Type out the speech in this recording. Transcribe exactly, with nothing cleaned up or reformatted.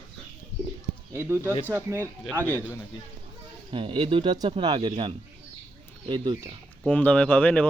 এই দুইটা হচ্ছে আপনার আগের। হ্যাঁ, এই দুইটা হচ্ছে আপনার আগের গান, এই দুইটা কম দামে পাবেন এবং।